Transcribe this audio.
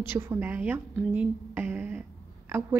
تشوفوا معايا منين أول.